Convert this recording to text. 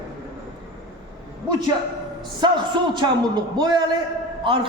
Bu sağ sol çamurluk boyalı. Arka.